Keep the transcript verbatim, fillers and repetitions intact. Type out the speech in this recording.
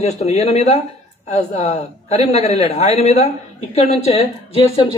చేస్తున్న ఈయన మీద, కరీంనగర్ వెళ్ళాడు ఆయన మీద, ఇక్కడి నుంచే జిహెచ్ఎంసీ.